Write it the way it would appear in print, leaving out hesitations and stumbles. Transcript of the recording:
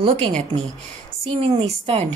Looking at me, seemingly stunned.